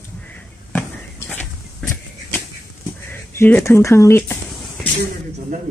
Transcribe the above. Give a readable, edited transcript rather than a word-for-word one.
热腾腾的。